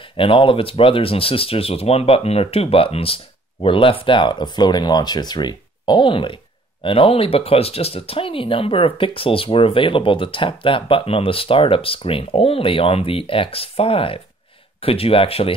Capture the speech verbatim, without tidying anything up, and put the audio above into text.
and all of its brothers and sisters with one button or two buttons were left out of Floating Launcher three. Only, and only because just a tiny number of pixels were available to tap that button on the startup screen, only on the X five could you actually